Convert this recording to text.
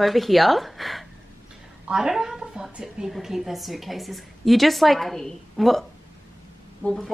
Over here. I don't know how the fuck do people keep their suitcases You just like, tidy. Well, before.